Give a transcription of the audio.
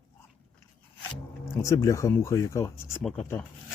Оце, бляха-муха, яка смакота.